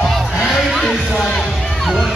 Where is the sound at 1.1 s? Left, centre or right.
Centre.